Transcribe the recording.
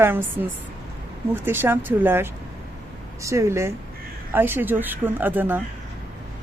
Mısınız? Muhteşem türler. Şöyle Ayşe Coşkun Adana.